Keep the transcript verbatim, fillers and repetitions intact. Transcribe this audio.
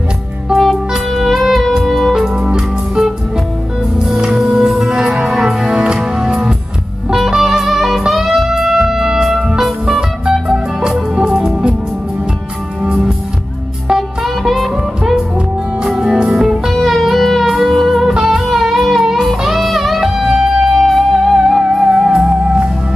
(no speech)